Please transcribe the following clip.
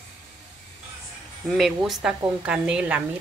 Me gusta con canela, miren.